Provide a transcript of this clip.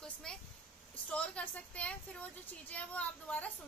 उसमें स्टोर कर सकते हैं, फिर वो जो चीज़ें हैं वो आप दोबारा सुन।